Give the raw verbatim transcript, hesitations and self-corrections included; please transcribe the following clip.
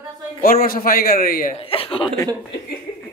और वो सफाई कर रही है।